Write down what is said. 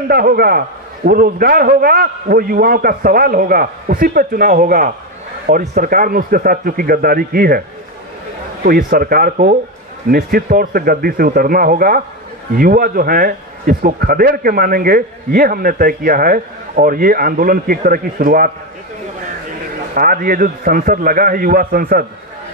Agenda होगा, वो रोजगार होगा, वो युवाओं का सवाल होगा, उसी पे चुनाव होगा। और इस सरकार ने उसके साथ चूंकि गद्दारी की है, तो इस सरकार को निश्चित तौर से गद्दी से उतरना होगा। युवा जो हैं इसको खदेड़ के मानेंगे, ये हमने तय किया है। और ये आंदोलन की एक तरह की शुरुआत। आज ये जो संसद लगा है, युवा संसद,